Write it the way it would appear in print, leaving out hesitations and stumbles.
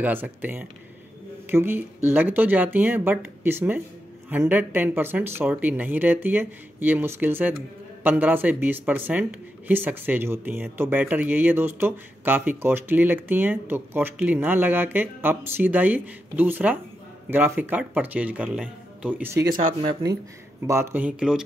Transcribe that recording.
लगा सकते हैं, क्योंकि लग तो जाती हैं बट इसमें 110% श्योरिटी नहीं रहती है। ये मुश्किल से 15 से 20% ही सक्सेस होती हैं। तो बेटर यही है दोस्तों, काफ़ी कॉस्टली लगती हैं, तो कॉस्टली ना लगा के आप सीधा ही दूसरा graphic card purchase कर लें। तो इसी के साथ मैं अपनी बात को ही क्लोज।